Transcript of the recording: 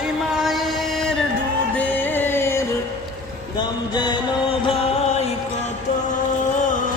মায়ের দুধের দাম যেন ভাই কত।